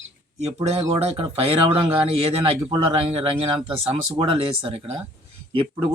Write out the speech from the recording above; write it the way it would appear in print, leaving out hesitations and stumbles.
ఎప్పుడైనా కూడా ఇక్కడ ఫైర్ అవ్వడం కానీ ఏదైనా అగ్గిపుల్ల రంగినంత సమస్య కూడా లేదు సార్ ఇక్కడ. ఎప్పుడు.